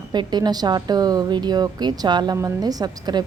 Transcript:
పెట్టిన షార్ట్ వీడియోకి చాలామంది సబ్స్క్రైబ్.